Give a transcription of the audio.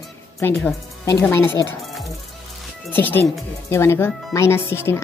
24, 24 minus 8 16। यो भनेको -16।